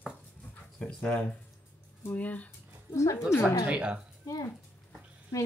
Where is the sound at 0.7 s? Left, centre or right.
Centre.